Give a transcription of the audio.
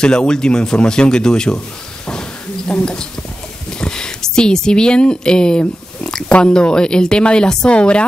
Es la última información que tuve yo. Sí, si bien cuando el tema de las obras,